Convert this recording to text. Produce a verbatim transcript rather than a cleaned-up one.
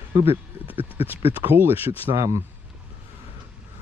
A little bit, it, it's, it's coolish. It's um.